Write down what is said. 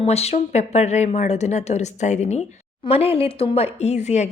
Mushroom pepper dry ಮಾಡೋದನ್ನು ತೋರಿಸ್ತಾ ಇದ್ದೀನಿ. ಮನೆಯಲ್ಲಿ ತುಂಬ ಈಸಿಯಾಗಿ.